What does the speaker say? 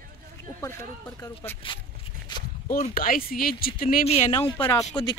ऊपर कर, ऊपर कर, ऊपर। और गाइस ये जितने भी है ना ऊपर आपको दिख।